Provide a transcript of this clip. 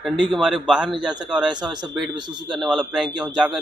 ठंडी के मारे बाहर नहीं जा सका और ऐसा वैसा बेड में सुसु करने वाला प्रैंक किया हूँ। जाकर।